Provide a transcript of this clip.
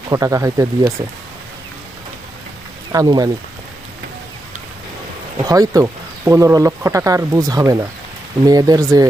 টাকা হয়তো দিয়েছে আনুমানিক। হয়তো 15 লক্ষ টাকার বুঝ হবে না মেয়েদের যে।